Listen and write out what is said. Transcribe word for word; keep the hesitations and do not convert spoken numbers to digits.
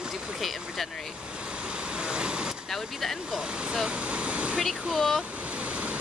Duplicate and regenerate. Um, that would be the end goal. So pretty cool.